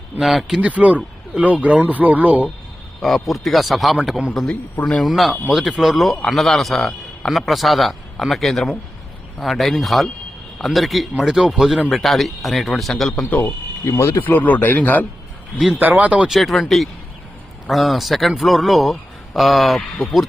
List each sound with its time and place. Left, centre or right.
0.2 s a man's voice: centre
0.6 s speech: centre
3.0 s a man's voice: centre
4.8 s speech: centre
5.0 s a man's voice: centre
13.3 s speech: left
13.9 s speech: left
15.8 s speech: centre
16.3 s a man's voice: centre